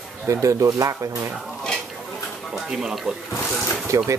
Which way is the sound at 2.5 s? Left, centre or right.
Centre.